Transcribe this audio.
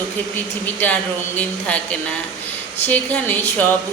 চোখে পৃথিবীটা আর রঙিন থাকে না, সেখানে সব।